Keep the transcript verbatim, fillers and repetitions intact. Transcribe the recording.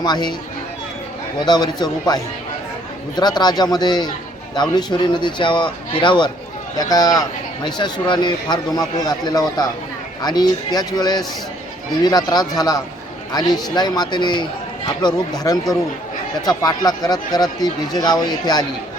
आहे, गोदावरीचं रूप आहे. गुजरात राज्यामध्ये दावणेश्वरी नदीच्या तीरावर एका महिषासुराने फार धुमाकूळ घातलेला होता आणि त्याच वेळेस देवीला त्रास झाला आणि शिलाई मातेने आपलं रूप धारण करून त्याचा पाठलाग करत करत ती बीजेगाव येथे आली.